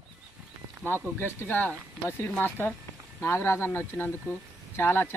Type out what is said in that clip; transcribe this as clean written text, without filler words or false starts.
మాకు గెస్ట్గా బషీర్ మాస్టర్ నాగరాజ్ అన్న వచ్చినందుకు చాలా.